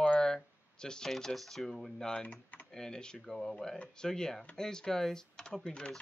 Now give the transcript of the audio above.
Or just change this to none and it should go away. So yeah, anyways guys, hope you enjoyed this.